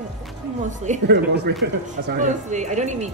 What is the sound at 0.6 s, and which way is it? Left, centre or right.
Speech, right.